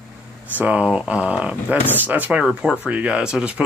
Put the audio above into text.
So that's my report for you guys. I just put